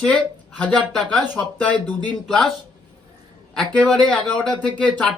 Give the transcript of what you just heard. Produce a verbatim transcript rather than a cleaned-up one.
হাজার টাকা, সপ্তাহে দুদিন ক্লাস, একেবারে এগারোটা থেকে চারটে।